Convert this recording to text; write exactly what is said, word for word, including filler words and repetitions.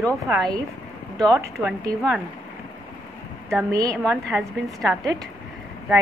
five dot twenty-one. The May month has been started.